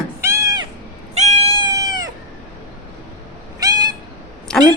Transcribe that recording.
আমি।